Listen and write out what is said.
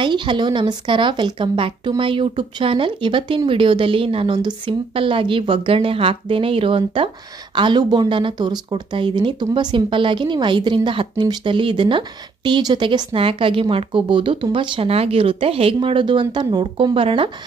Hi hello ನಮಸ್ಕಾರ, welcome back to my YouTube channel. ಇವತ್ತಿನ ವಿಡಿಯೋದಲ್ಲಿ ನಾನೊಂದು ಸಿಂಪಲ್ಲಾಗಿ ಒಗ್ಗರಣೆ ಹಾಕದೇನೆ ಇರುವಂಥ ಆಲೂ ಬೋಂಡಾನ ತೋರಿಸ್ಕೊಡ್ತಾ ಇದ್ದೀನಿ. ತುಂಬ ಸಿಂಪಲ್ಲಾಗಿ ನೀವು 5ರಿಂದ 10 ನಿಮಿಷದಲ್ಲಿ ಇದನ್ನು ಟೀ ಜೊತೆಗೆ ಸ್ನ್ಯಾಕ್ ಆಗಿ ಮಾಡ್ಕೋಬೋದು. ತುಂಬ ಚೆನ್ನಾಗಿರುತ್ತೆ. ಹೇಗೆ ಮಾಡೋದು ಅಂತ ನೋಡ್ಕೊಂಬರೋಣ.